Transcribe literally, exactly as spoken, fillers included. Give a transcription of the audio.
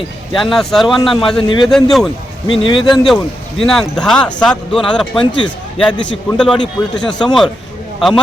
यांना सर्वांना माझं निवेदन देऊन मी निवेदन देऊन दिनांक दहा सात दोन हजार पंचवीस या दिवशी कुंडलवाडी पोलीस स्टेशन समोर अमर.